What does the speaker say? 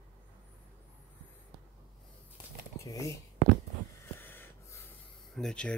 Okay. The